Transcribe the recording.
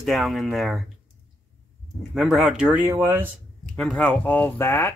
Down in there. Remember how dirty it was? Remember how all that?